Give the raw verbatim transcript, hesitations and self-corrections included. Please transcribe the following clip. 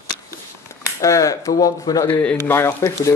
Uh, for once, we're not doing it in my office, we're doing